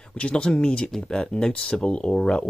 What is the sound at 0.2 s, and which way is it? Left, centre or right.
Speech, left.